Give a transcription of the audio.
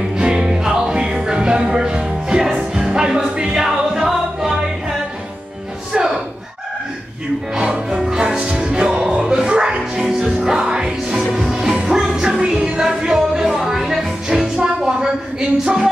King, I'll be remembered. Yes, I must be out of my head. So, you are the Christ, you're the great Jesus Christ. Prove to me that you're divine. Change my water into